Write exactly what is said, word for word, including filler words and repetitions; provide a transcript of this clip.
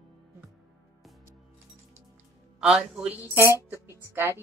और होली है तो पिचकारी।